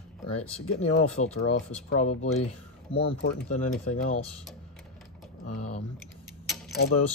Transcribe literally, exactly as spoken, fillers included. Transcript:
All right, so getting the oil filter off is probably more important than anything else. Um, although